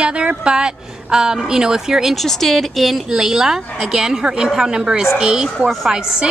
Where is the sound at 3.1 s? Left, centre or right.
Centre.